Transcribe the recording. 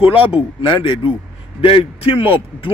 Collabo na im dem do. Dem team up do.